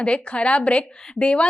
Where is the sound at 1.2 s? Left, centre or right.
Left.